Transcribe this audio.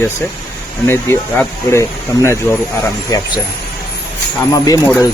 જશે અને રાત પડે તમને અજવાળું આરામથી આપશે. આમાં બે મોડલ.